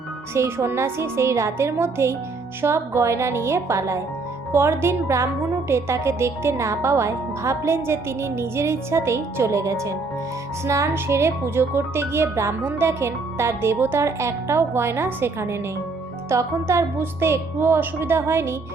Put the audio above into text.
সেই সন্ন্যাসী সেই রাতের মধ্যেই সব গয়না নিয়ে পালায়। পরদিন ব্রাহ্মণ উঠে তাকে দেখতে না পাওয়ায় ভাবলেন যে তিনি নিজের ইচ্ছাতেই চলে গেছেন। স্নান সেরে পুজো করতে গিয়ে ব্রাহ্মণ দেখেন তার দেবতার একটাও গয়না সেখানে নেই। তখন তার বুঝতে একটুও অসুবিধা হয়নি।